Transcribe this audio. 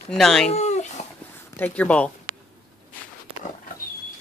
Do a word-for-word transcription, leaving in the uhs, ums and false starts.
Nine. Take your ball.